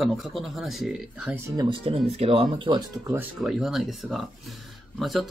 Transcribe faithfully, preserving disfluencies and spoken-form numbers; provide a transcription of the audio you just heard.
の過去の話、配信でもしてるんですけど、あんま今日はちょっと詳しくは言わないですが、まあちょっと。